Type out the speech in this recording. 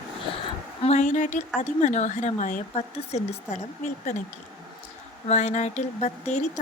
വയനാട്ടിൽ അതിമനോഹരമായ 10 സെൻറ്റ് സ്ഥലം വിൽപ്പനയ്ക്ക്. വയനാട്ടിൽ ബത്തേരി.